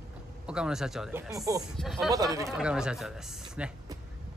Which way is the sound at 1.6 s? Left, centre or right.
Centre.